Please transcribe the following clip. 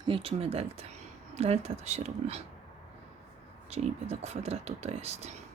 Liczymy deltę. Delta to się równa, czyli b do kwadratu to jest.